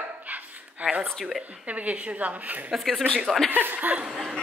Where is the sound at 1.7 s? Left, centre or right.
Right.